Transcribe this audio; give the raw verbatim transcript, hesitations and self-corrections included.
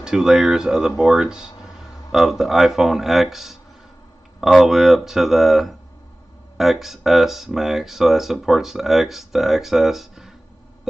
Two layers of the boards of the iPhone X all the way up to the X S Max, so that supports the X, the X S,